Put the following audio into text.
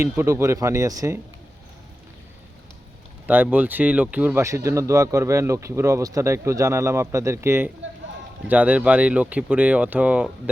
3 foot উপরে পানি আছে। তাই বলছি লক্ষ্মীপুরবাসীর জন্য দোয়া করবেন। লক্ষ্মীপুরের অবস্থাটা একটু জানালাম আপনাদেরকে। যাদের বাড়ি লক্ষ্মীপুরে অথবা।